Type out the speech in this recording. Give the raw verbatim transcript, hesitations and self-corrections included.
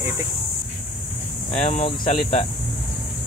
Itik. Ayaw magsalita.